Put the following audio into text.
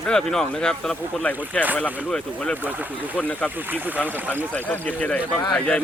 เด้อพี่น้องนะครับสำหรับผู้กดไลค์กดแชร์ขอให้ร่ำไปรวยถูกหวยรวยเบอร์สุขุทุกคนนะครับสุขีสุขังสตางค์มิใส่ความเจ็บใจได้ความไข่ใหญ่